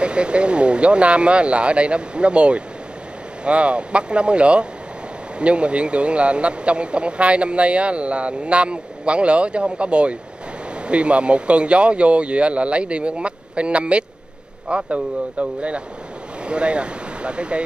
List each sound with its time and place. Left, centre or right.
0.0 s speech: right